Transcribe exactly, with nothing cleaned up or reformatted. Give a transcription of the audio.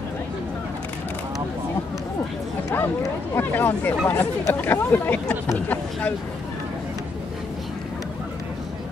I can't get, I can't get one of them going.